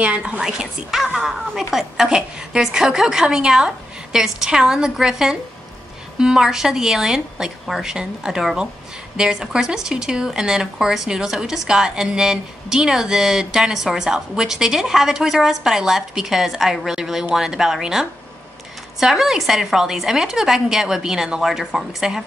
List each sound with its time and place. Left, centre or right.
0.0 s a woman's voice: centre